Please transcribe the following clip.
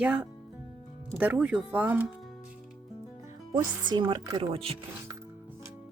Я дарую вам ось ці маркерочки.